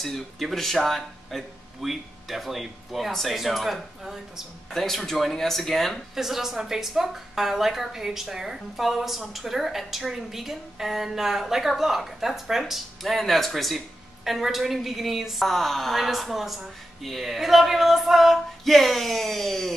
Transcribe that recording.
To give it a shot. We definitely won't say no. This one's good. I like this one. Thanks for joining us again. Visit us on Facebook. Like our page there. Follow us on Twitter at Turning Vegan, and like our blog. That's Brent. And that's Chrissy. And we're Turning Veganese. Minus Melissa. Yeah. We love you, Melissa. Yay!